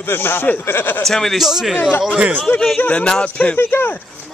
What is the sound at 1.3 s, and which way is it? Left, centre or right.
Speech, centre.